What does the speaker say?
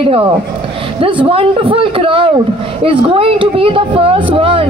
Here. This wonderful crowd is going to be the first one.